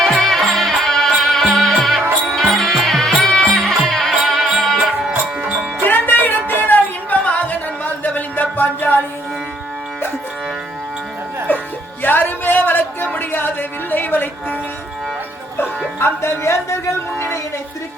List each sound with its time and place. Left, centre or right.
0.0 s music: centre
4.3 s music: centre
5.8 s music: left
11.5 s music: left
16.0 s speech: left
17.2 s a sound: left